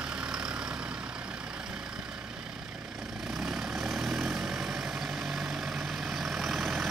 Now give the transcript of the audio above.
(no speech)